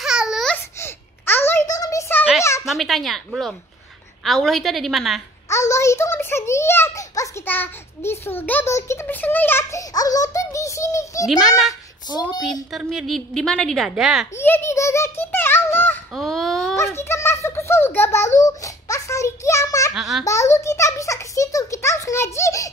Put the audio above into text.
Halus, Allah itu nggak bisa lihat. Mami tanya, belum. Allah itu ada di mana? Allah itu nggak bisa dilihat. Pas kita di surga baru kita bisa ngeliat. Allah tuh di sini kita. Di mana? Oh, pinter Mir. Di mana, di dada? Iya, di dada kita ya Allah. Oh. Pas kita masuk ke surga baru pas hari kiamat, baru kita bisa ke situ. Kita harus ngaji.